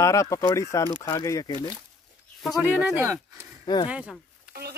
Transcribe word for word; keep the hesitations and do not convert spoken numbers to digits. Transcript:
सारा पकौड़ी सालू खा गई अकेले। पकौड़ी ना दे। हाँ।